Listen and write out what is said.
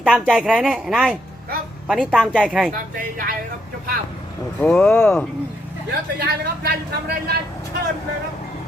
ตามใจใครเนี่ยนาย ครับ วันนี้ตามใจใคร ตามใจยายเลยครับเจ้าภาพ โอ้โห เดี๋ยวแต่ยายเลยครับยายจะทำอะไรยายเชิญเลยครับ